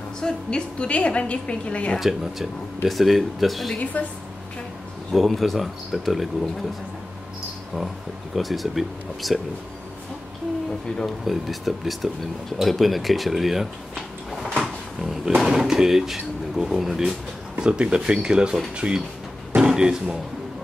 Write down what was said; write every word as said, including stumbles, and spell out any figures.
So this today haven't give painkiller yet. Not yet, not yet. Yesterday just Want to give first? Try. Go home first lah. Better let go home first. Go first ah. Oh, because it's a bit upset. Okay. Because it disturb, disturb. Then I put in a cage already, huh? Mm, put it in a cage, then go home already. So take the painkillers for three, three days more.